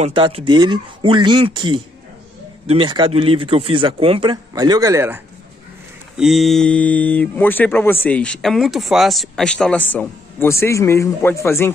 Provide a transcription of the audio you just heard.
Contato dele, o link do Mercado Livre que eu fiz a compra. Valeu, galera? E mostrei pra vocês. É muito fácil a instalação. Vocês mesmos podem fazer em